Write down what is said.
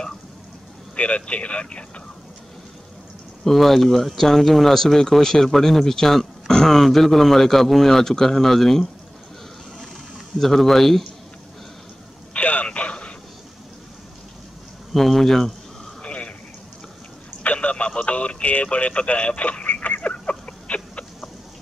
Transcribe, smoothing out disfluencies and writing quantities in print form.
तेरा चेहरा क्या था। वाह जी वाह, चांद की मुनासिब एक और शेर पढ़े ना भी, चांद बिल्कुल हमारे काबू में आ चुका है नाजरीन। जफर भाई। चांद। मामू जान। चंदा मामू दूर के बड़े पकाए।